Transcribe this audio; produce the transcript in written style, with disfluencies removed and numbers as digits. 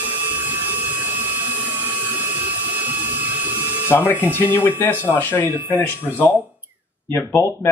So I'm going to continue with this and I'll show you the finished result. You have both